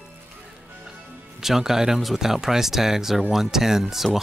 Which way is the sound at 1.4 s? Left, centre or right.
Centre.